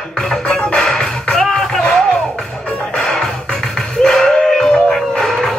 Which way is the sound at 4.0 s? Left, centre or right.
Centre.